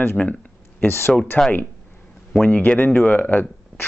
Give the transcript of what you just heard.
Management is so tight, when you get into a